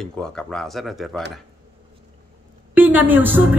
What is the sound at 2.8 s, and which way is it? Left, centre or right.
Speech, centre.